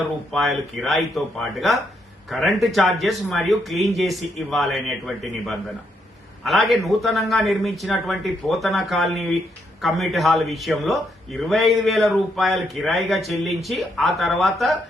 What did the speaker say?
రూపాయలు కిరాయితో పాటుగా current charges మరియు క్లీన్ చేసి ఇవ్వాలనేటువంటి నిబంధన. అలాగే నూతనంగా నిర్మించినటువంటి పోతన colony community hall విషయంలో 25,000 రూపాయలు కిరాయిగా చెల్లించి ఆ తర్వాత